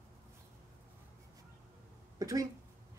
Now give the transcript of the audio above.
Between.